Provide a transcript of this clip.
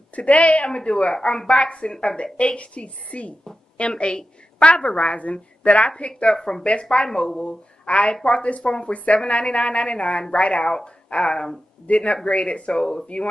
Today I'm gonna do an unboxing of the HTC M8 by Verizon that I picked up from Best Buy Mobile. I bought this phone for $799.99 right out. Didn't upgrade it, so if you want